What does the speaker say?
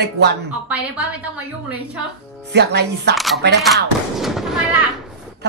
ได้กวน ออกไปได้ป่ะไม่ต้องมายุ่งเลยชอบ เสือกอะไรอีสัตว์ออกไปได้เปล่า ทำไมล่ะ